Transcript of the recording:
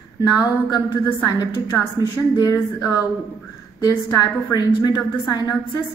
Now come to the synaptic transmission. There is type of arrangement of the synapses.